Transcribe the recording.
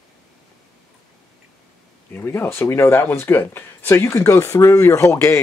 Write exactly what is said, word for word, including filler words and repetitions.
Here we go. So we know that one's good. So you can go through your whole game.